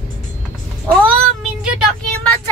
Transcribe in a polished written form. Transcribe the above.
Oh, means you're talking about.